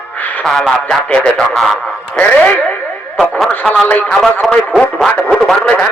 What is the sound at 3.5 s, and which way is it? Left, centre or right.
Snicker, left.